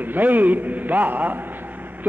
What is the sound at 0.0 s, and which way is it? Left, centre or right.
A man's voice, right.